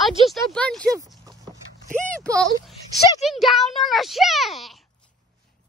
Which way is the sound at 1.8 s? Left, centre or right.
Right.